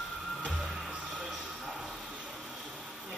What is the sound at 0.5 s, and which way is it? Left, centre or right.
Music, centre.